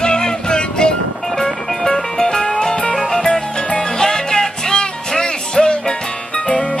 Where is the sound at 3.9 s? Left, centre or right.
Centre.